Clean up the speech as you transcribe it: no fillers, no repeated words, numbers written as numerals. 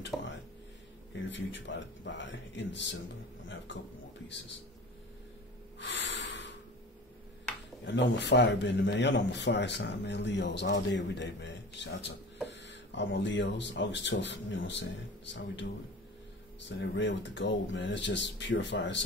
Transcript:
Twine here in the future by in December. I'm gonna have a couple more pieces. I know I'm a firebender, man. Y'all know I'm a fire sign, man. Leos all day, every day, man. Shout out to all my Leos. August 12th, you know what I'm saying? That's how we do it. So that red with the gold, man. It's just pure fire.